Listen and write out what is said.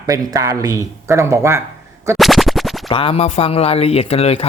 เป็นกาลี ก็ต้องบอกว่าก็ ตามมาฟังรายละเอียดกันเลยครับ